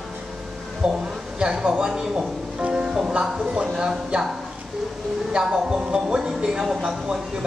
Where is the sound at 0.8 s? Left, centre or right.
Centre.